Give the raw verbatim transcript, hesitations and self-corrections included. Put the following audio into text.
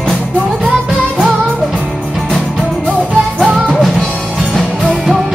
Going back, back home. I'm going back home. I'm going.